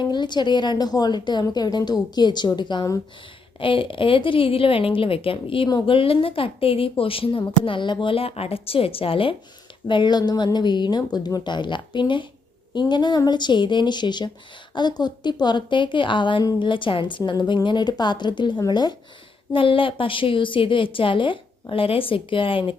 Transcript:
അല്ലെങ്കിൽ ചെറിയ രണ്ട് ഹോളിട്ട് നമുക്ക് എവിടെയും തൂക്കി വെച്ച് കൊടുക്കാം. ഏത് രീതിയിൽ വേണമെങ്കിലും വെക്കാം. ഈ മുകളിൽ നിന്ന് കട്ട് ചെയ്ത് ഈ പോർഷൻ നമുക്ക് നല്ലപോലെ അടച്ച് വെച്ചാൽ വെള്ളമൊന്നും വന്ന് വീണ് ബുദ്ധിമുട്ടാവില്ല. പിന്നെ ഇങ്ങനെ നമ്മൾ ചെയ്തതിന് ശേഷം അത് കൊത്തി പുറത്തേക്ക് ആവാനുള്ള ചാൻസ് ഉണ്ട്. അപ്പോൾ ഇങ്ങനെ ഒരു പാത്രത്തിൽ നമ്മൾ നല്ല പശ യൂസ് ചെയ്ത് വെച്ചാൽ വളരെ സെക്യൂറായി നിൽക്കും.